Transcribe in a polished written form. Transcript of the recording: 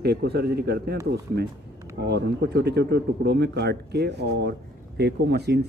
Phaco surgery करते हैं तो उसमें, और उनको छोटे छोटे टुकड़ों में काट के और फेको मशीन।